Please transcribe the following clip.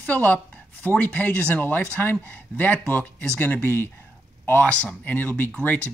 Fill up 40 pages in a lifetime, that book is going to be awesome, and it'll be great to